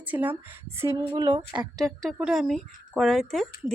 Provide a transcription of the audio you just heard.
ছিলাম সিমগুলো একটা একটা করে আমি কড়াইতে।